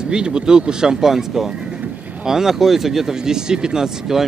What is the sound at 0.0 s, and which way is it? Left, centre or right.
Speech, right.